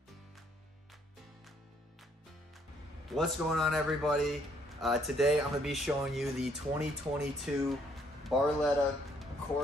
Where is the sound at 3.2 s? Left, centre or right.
Centre.